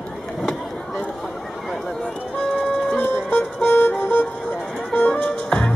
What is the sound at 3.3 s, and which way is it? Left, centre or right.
Music, left.